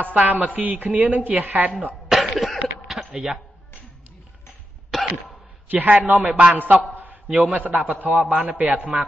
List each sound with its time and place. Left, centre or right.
0.0 s chopping: right
0.6 s a man's voice: right
2.0 s cough: centre
3.0 s a sound: centre
4.9 s cough: centre
5.7 s a man's voice: right
6.2 s a man's voice: right
7.5 s a man's voice: right